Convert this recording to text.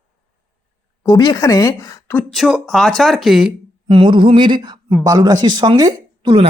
কবি এখানে তুচ্ছ আচারকে মরুভূমির বালুরাশির সঙ্গে তুলনা।